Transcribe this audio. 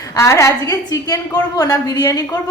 আর আজকে চিকেন করব না বিরিয়ানি করব।